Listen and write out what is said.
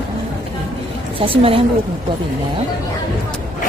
자신만의 한국어 공부법이 있나요?